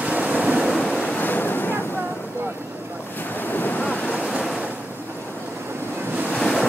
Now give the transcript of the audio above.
(no speech)